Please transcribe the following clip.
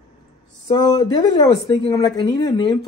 So the other day I was thinking, I'm like, I need a name.